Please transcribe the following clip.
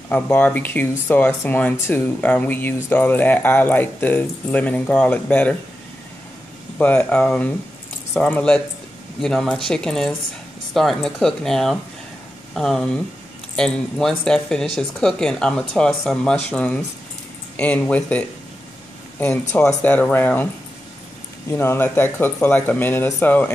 A barbecue sauce one too. We used all of that. I like the lemon and garlic better. But so I'm gonna let, you know, my chicken is starting to cook now. And once that finishes cooking, I'm gonna toss some mushrooms in with it and toss that around, you know, and let that cook for like a minute or so.